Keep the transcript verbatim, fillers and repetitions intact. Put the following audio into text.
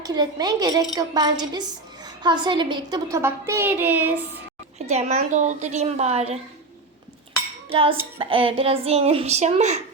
Kirletmeye gerek yok. Bence biz Hafsa ile birlikte bu tabakta yeriz. Hadi hemen doldurayım bari. Biraz e, biraz yenilmiş ama.